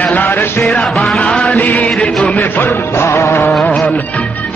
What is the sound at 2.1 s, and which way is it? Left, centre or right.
Music, centre.